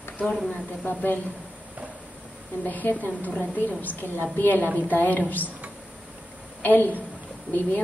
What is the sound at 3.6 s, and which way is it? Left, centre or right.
A woman's voice, left.